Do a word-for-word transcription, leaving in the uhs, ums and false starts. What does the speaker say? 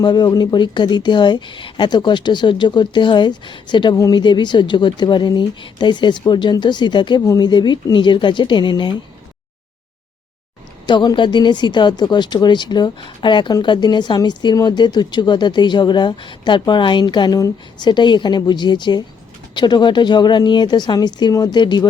ভাবে অগ্নি পরীক্ষা দিতে হয়, এত কষ্ট সহ্য করতে হয়, সেটা ভূমিদেবী সহ্য করতে পারেনি। তাই শেষ পর্যন্ত সীতাকে ভূমিদেবী নিজের কাছে টেনে নেয়। তখনকার দিনে সীতা অত কষ্ট করেছিল, আর এখনকার দিনে স্বামী স্ত্রীর মধ্যে তুচ্ছ কথাতেই ঝগড়া, তারপর আইন কানুন, সেটাই এখানে বুঝিয়েছে। ছোটোখাটো ঝগড়া নিয়ে তো স্বামী স্ত্রীর মধ্যে ডিভোর্স।